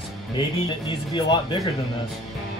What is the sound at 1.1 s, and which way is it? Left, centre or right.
Speech, centre.